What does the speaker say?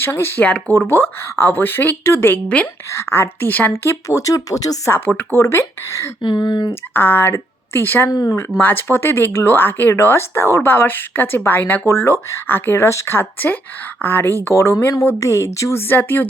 সঙ্গে শেয়ার করব, অবশ্যই একটু দেখবেন। আর তিশানকে প্রচুর প্রচুর সাপোর্ট করবেন। আর তিশান মাঝপথে দেখলো আখের রস, তা ওর বাবার কাছে বায়না করলো, আখের রস খাচ্ছে। আর এই গরমের মধ্যে জুস জাতীয়।